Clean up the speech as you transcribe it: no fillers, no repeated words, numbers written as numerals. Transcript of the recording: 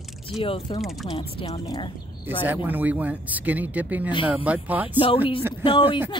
Geothermal plants down there. Is that when we went skinny dipping in the mud pots? No, he's not.